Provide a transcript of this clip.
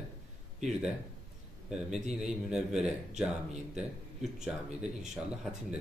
Bir de Medine-i Münevvere Camii'nde, 3 camide inşallah hatimle.